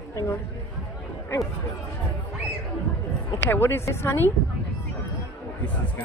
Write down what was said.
Hang on. Hang on. Okay, what is this, honey? This is going